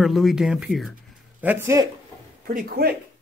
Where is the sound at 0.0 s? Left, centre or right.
Centre.